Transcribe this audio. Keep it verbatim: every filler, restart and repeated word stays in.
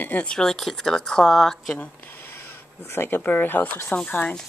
And it's really cute. It's got a clock and looks like a birdhouse of some kind.